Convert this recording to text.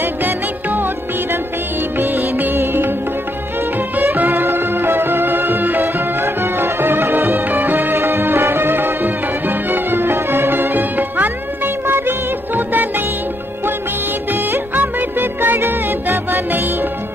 தோத்திரம் செய்வேனே. அன்னை மரி சுதனை புல் மீது அமிழ்ந்து கழுதவனை.